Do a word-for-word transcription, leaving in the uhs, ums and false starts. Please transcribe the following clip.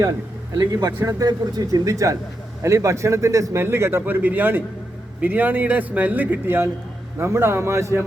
അല്ലെങ്കിൽ ഭക്ഷണത്തെ കുറിച്ച് ചിന്തിച്ചാൽ, അല്ലെങ്കിൽ ഭക്ഷണത്തിന്റെ സ്മെല്ല് കേട്ടപ്പോൾ ഒരു ബിരിയാണി ബിരിയാണിയുടെ സ്മെല്ല് കിട്ടിയാൽ നമ്മുടെ ആമാശയം.